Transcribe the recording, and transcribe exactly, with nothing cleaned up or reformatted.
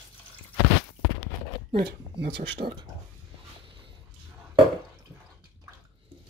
Right, and that's our stock.